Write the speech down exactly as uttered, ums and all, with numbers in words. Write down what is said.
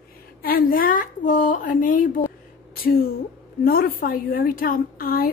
And that will enable to notify you every time I